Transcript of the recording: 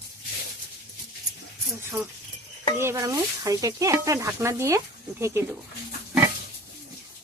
দিয়ে এবার আমি হাঁড়িটাকে একটা ঢাকনা দিয়ে ঢেকে দেবো।